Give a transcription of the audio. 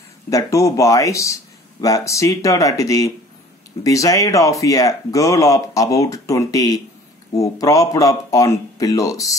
The two boys were seated at the beside of a girl of about 20 who propped up on pillows.